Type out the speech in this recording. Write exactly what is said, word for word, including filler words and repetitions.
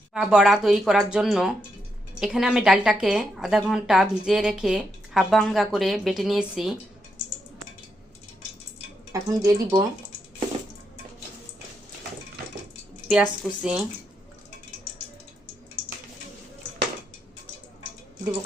বা বড়া তৈরি করার জন্য। এখানে আমি ডালটাকে আধা ঘন্টা ভিজিয়ে রেখে হাফ ভাঙ্গা করে বেটে নিয়েছি। এখন দিয়ে দিব পেঁয়াজ কুচি, দিব।